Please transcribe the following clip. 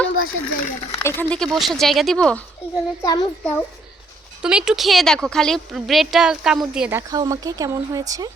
বসার জায়গাটা। এখান থেকে বসার জায়গা দিব। এখানে চামচ দাও। তুমি একটু খেয়ে দেখো, খালি ব্রেডটা কামড় দিয়ে দেখাও আমাকে কেমন হয়েছে।